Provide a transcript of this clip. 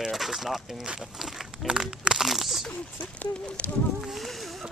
Is not in use.